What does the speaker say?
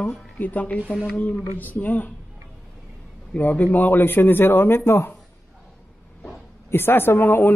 Kitang-kita na rin yung buds niya. Grabe mga koleksyon ni Sir Omet, no? Isa sa mga